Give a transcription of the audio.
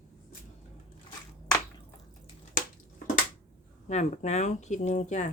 น้ำบักนาวขีดหนึ่งจ้า